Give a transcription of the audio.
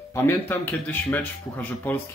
Pamiętam kiedyś mecz w Pucharze Polski.